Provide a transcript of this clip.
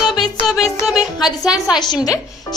Sobe, sobe, sobe. Hadi sen say şimdi.